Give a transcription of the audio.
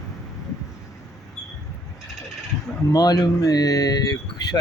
Malum kış.